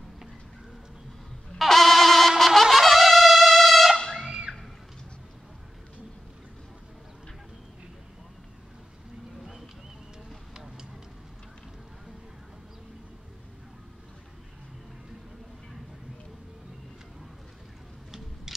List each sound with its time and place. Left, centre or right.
1.7 s trumpet: centre
4.3 s music: right